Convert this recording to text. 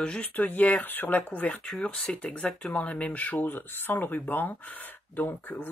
Juste hier sur la couverture, c'est exactement la même chose sans le ruban. Donc vous